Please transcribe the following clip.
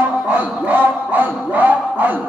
আল্লাহ আল্লাহ।